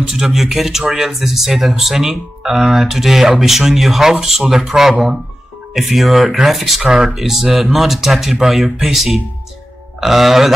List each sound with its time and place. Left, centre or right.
0.1 s speech: centre